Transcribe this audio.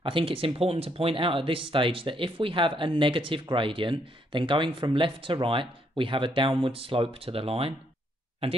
I think it's important to point out at this stage that if we have a negative gradient, then going from left to right, we have a downward slope to the line. And